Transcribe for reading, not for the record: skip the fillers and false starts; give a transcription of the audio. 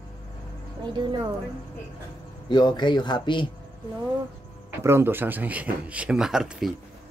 I don't know. You okay? You happy? No. Prądu, Szanszan się martwi.